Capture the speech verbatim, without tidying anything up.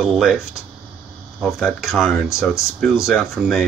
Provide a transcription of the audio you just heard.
Left of that cone, so it spills out from there.